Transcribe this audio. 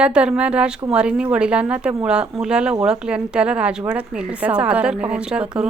त्या दरम्यान राजकुमारीने वडिलांना त्या मुलाला ओळखले आणि त्याला राजवाड्यात नेले. त्याचा आदर पाहुणचार करून.